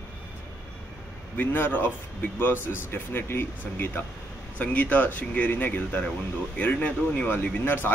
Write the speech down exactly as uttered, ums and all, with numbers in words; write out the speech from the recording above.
Winner of Bigg Boss is definitely Sangeetha. Sangeetha ಶೃಂಗೇರಿನೇ ಗೆಲ್ತಾರೆ ಒಂದು. ಎರಡನೇದು, ನೀವು ಅಲ್ಲಿ ವಿನ್ನರ್ಸ್.